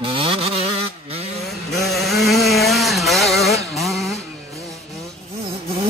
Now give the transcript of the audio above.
(no speech)